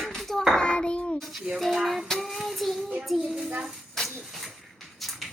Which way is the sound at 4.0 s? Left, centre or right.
Centre.